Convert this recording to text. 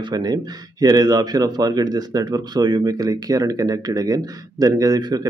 Wi-Fi name. Here is the option of forget this network, so you may click here and connect it again. Then guys, if you